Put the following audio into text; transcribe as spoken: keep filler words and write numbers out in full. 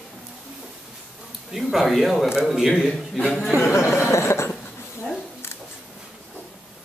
You can probably yell, I bet we can hear you. You know? No?